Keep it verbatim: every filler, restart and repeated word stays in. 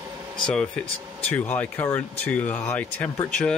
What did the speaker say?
So if it's too high current, too high temperature,